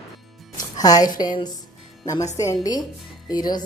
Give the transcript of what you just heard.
Hi friends, నమస్తే అండి. ఈరోజు